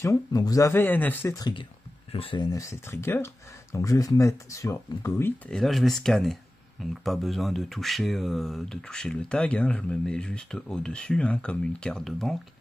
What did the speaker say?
Donc vous avez NFC Trigger. Je fais NFC Trigger. Donc je vais mettre sur Go It et là je vais scanner. Donc pas besoin de toucher le tag, hein, je me mets juste au-dessus, hein, comme une carte de banque.